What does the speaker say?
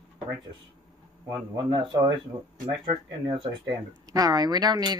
Wrenches. One that size, metric, and the other size standard. All right, we don't need